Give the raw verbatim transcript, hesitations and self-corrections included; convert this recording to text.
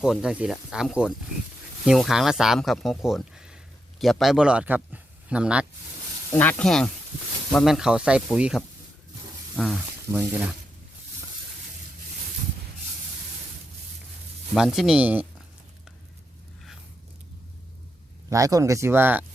โคนจังสีละสามโคน หิวขางละสามครับหกโคน เกียบไปบลอดครับน้ำหนัก หนักแห้ง ว่าแม่นเขาใส่ปุ๋ยครับ อ่าเหมือนกันนะ บันที่นี่ หลายคนก็สิว่า